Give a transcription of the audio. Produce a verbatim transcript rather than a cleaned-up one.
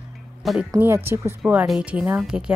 और इतनी अच्छी खुशबू आ रही थी ना कि क्या।